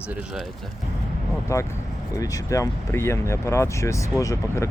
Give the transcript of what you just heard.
Заряджаєте. Ну так, по відчуттям приємний апарат, щось схоже по.